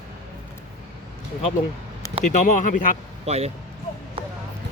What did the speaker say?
ของท็อปลง ติด normal ห้ามพิทักษ์ปล่อยเลย